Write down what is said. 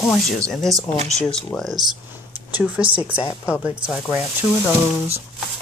Orange juice. And this orange juice was 2 for $6 at Publix. So I grabbed two of those.